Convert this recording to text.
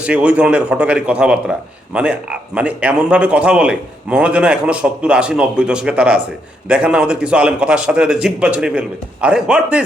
সে ওই ধরনের হটকারী কথাবার্তা, মানে মানে এমনভাবে কথা বলে মনে হয় যেন এখনো 70, 80, 90 দশকে তারা আছে। দেখেন না আমাদের কিছু আলেম কথার সাথে সাথে জিহ্বা ছেড়ে ফেলবে। আরে what this?